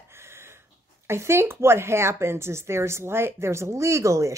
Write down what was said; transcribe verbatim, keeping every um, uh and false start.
I think what happens is there's like there's a legal issue.